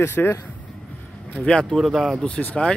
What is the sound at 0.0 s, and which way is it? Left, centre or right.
Speech, left.